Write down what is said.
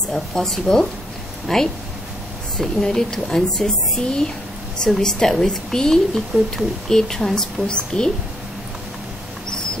Possible, right? So in order to answer C, so we start with B equal to A transpose A. So